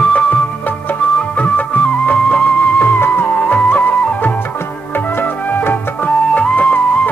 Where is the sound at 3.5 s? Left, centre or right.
Left.